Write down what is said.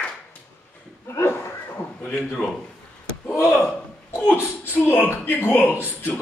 Палиндром. А, куц, слог и галстук.